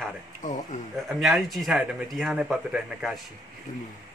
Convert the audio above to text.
ထားတယ်။ အော်။ အများကြီးကြည့်ထားတယ်။ ဒါပေမဲ့ ဒီဟာနဲ့ပတ်သက်တဲ့ နှစ်ကားရှိ။ ဒီမှာ။